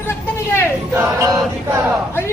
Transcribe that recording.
ರತ್ನನಿಗೆ.